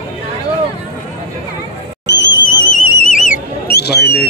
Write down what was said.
भाई ले।